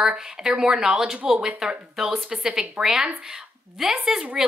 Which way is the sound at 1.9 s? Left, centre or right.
Centre.